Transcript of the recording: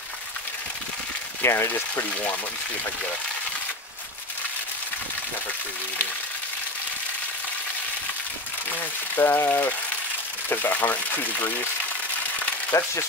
Yeah, and it is pretty warm. Let me see if I can get a temperature reading. Yeah, it's about 102 degrees. That's just